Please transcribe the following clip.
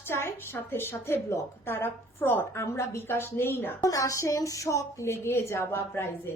চায়, সাথে সাথে ব্লক, তারা ফ্রড, আমরা বিকাশ নেই না। এখন আসেন শক লেগে যাওয়া প্রাইজে।